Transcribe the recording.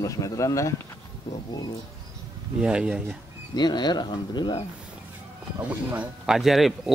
15 meteran lah, 20. Iya. Ini air alhamdulillah. Bagus ini mah. Wajar ya.